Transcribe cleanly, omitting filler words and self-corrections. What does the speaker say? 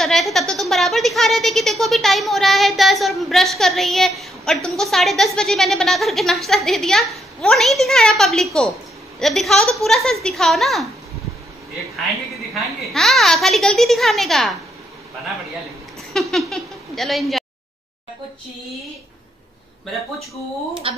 कर रहे थे तब तो तुम बराबर दिखा रहे थे कि देखो अभी टाइम हो रहा है 10 और ब्रश कर रही है, और तुमको 10:30 बजे मैंने बना करके नाश्ता दे दिया, वो नहीं दिखाया पब्लिक को। जब दिखाओ तो पूरा सच दिखाओ ना। ये खाएंगे कि दिखाएंगे? हाँ, खाली गलती दिखाने का। बना बढ़िया लेकिन। चलो एंजॉय। कुची मेरा पुचकू। अब।